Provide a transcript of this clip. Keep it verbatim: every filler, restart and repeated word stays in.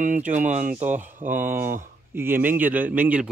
지금은 또 어, 이게 맹기를 맹기를.